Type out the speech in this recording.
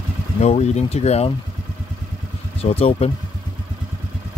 No reading to ground, so it's open.